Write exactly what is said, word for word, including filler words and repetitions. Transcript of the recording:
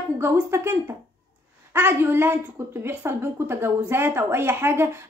واتجوزتك انت. قعد يقول لها انتوا كنتوا بيحصل بينكم تجاوزات أو اي حاجة.